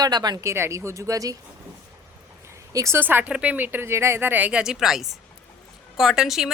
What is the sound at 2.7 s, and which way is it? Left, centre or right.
Speech, right.